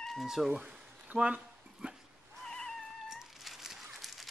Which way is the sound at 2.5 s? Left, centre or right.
Centre.